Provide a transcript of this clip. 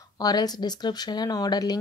ஆர்எல்ஸ் டிஸ்கிரிப்ஷனில் நான் order link.